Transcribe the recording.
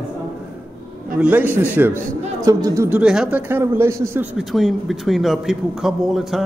Relationships. So do they have that kind of relationships between people who come all the time?